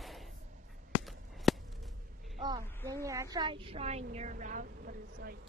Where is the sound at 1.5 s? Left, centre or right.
Centre.